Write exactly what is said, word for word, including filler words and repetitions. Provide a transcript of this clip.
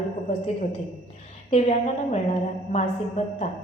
उपस्थित होते. दिव्यांगांना मिळणारा मासिक भत्ता.